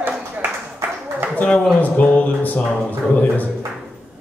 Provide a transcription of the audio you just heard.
It's another one of those golden songs, it really is.